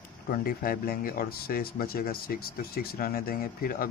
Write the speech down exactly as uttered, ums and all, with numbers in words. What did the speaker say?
Twenty five लेंगे और शेष बचेगा सिक्स, तो सिक्स रहने देंगे। फिर अब।